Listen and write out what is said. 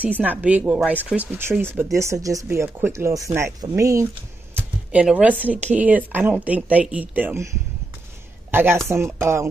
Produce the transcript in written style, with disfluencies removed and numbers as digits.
He's not big with Rice Krispie treats, but this will just be a quick little snack for me. And the rest of the kids, I don't think they eat them. I got some